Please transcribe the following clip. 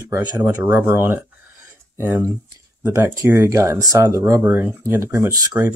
Toothbrush had a bunch of rubber on it, and the bacteria got inside the rubber, and you had to pretty much scrape.